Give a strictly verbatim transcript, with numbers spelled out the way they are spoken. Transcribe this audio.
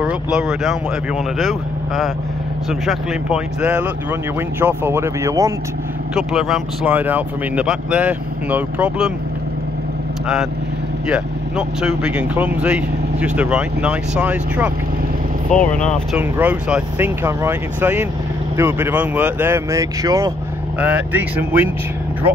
Up, lower her down, whatever you want to do. Uh, some shackling points there, look, run your winch off or whatever you want. Couple of ramps slide out from in the back there, no problem. And yeah, not too big and clumsy, just a right nice sized truck. Four and a half ton gross, I think I'm right in saying. Do a bit of homework there, make sure. Uh, decent winch, drop.